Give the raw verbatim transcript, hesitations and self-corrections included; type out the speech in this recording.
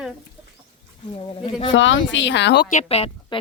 สองสี่ห้าหกเจ็ดแปดแปด.